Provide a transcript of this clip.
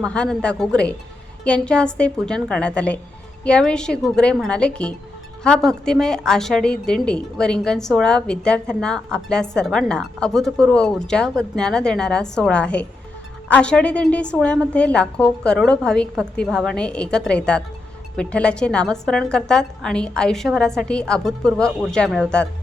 महानंदा घुगरे यांच्या हस्ते पूजन करण्यात आले. यावेळी श्री घुगरे म्हणाले की, हा भक्तिमय आषाढी दिंडी व रिंगण सोहळा विद्यार्थ्यांना, आपल्या सर्वांना अभूतपूर्व ऊर्जा व ज्ञान देणारा सोहळा आहे. आषाढी दिंडी सोहळ्यामध्ये लाखो करोडो भाविक भक्तिभावाने एकत्र येतात, विठ्ठलाचे नामस्मरण करतात आणि आयुष्यभरासाठी अभूतपूर्व ऊर्जा मिळवतात.